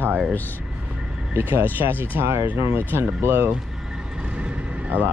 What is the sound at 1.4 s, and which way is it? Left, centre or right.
Speech, right.